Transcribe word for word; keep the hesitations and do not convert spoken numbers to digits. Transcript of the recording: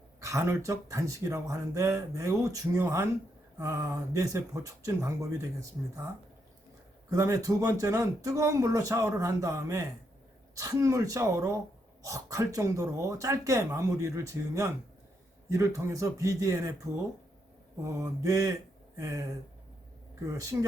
간헐적 단식이라고 하는데 매우 중요한 아, 뇌세포 촉진 방법이 되겠습니다. 그 다음에 두 번째는 뜨거운 물로 샤워를 한 다음에 찬물 샤워로 헉 할 정도로 짧게 마무리를 지으면 이를 통해서 비디엔에프 어, 뇌 에, 그 신경